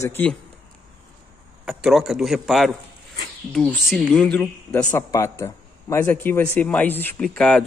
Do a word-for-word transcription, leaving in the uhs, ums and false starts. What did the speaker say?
Aqui a troca do reparo do cilindro da sapata, mas aqui vai ser mais explicado.